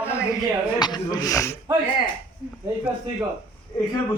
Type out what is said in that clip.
এই পাশ থেকে। এখানে।